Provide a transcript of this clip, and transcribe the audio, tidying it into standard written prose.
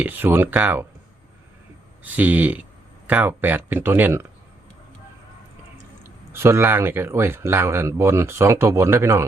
09 498 เป็นตัวเน้น ส่วนล่างนี่ก็โอ้ยล่างว่าซั่นบนสองตัวบนนะพี่น้อง